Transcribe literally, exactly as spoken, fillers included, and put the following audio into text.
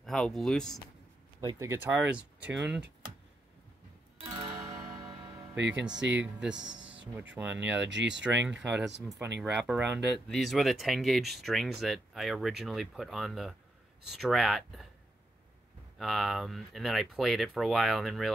How loose, like the guitar is tuned. But you can see this, which one? Yeah, the G string, how it has some funny wrap around it. These were the ten gauge strings that I originally put on the Strat. Um, and then I played it for a while and then realized